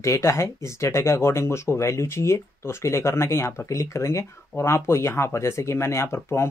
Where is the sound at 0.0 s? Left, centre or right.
Left.